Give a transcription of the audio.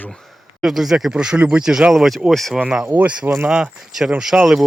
Друзяки, прошу любити і жалувати, ось вона, черемша.